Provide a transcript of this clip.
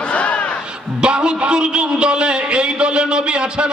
72 জন দলে এই দলে নবী আছে।